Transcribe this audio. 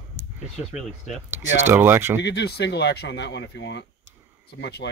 It's just really stiff. It's just double action. You could do single action on that one if you want. It's a much lighter.